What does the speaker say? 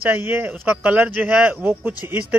चाहिए, उसका कलर जो है वो कुछ इस